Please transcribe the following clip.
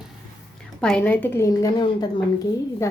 పైన అయితే క్లీన్గానే ఉంటుంది మనకి.